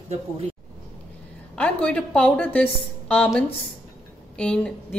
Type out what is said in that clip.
the poori. I'm going to powder this almonds in the